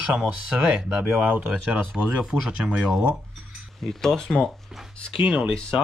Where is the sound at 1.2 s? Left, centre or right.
Right.